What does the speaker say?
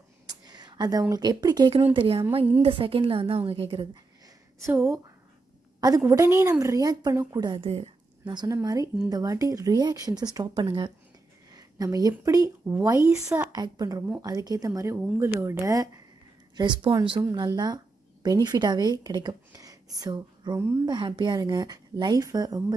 அது அவங்களுக்கு எப்படி கேட்கணும்னு தெரியாமல் இந்த செகண்டில் வந்து அவங்க கேட்குறது. ஸோ அதுக்கு உடனே நம்ம ரியாக்ட் பண்ணக்கூடாது. நான் சொன்ன மாதிரி இந்த வாட்டி ரியாக்ஷன்ஸை ஸ்டாப் பண்ணுங்கள். நம்ம எப்படி வைஸாக ஆக்ட் பண்ணுறோமோ அதுக்கேற்ற மாதிரி உங்களோட ரெஸ்பான்ஸும் நல்லா பெனிஃபிட்டாகவே கிடைக்கும். ஸோ ரொம்ப ஹாப்பியாக இருங்க, லைஃப்பை ரொம்ப.